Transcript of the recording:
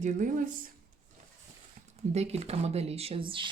Ділилась. Декілька моделей ще.